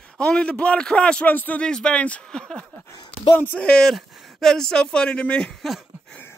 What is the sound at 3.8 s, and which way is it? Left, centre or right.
Speech, centre.